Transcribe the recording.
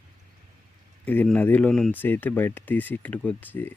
ఇది నదిలో నుంచి అయితే బయట తీసి ఇక్కడికి వచ్చి.